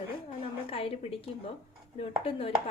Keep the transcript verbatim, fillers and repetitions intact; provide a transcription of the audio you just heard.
അത് നമ്മൾ കയ്യിൽ പിടിക്കുമ്പോൾ ഒരു ഒട്ടുന്ന ഒരു.